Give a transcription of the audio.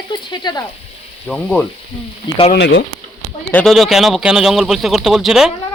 একটু ছেটে দাও। জঙ্গল কি কারণে গো? এ তো কেন কেন জঙ্গল পরিষ্কার করতে বলছে রে?